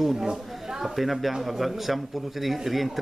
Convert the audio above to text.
Giugno, appena siamo potuti rientrare.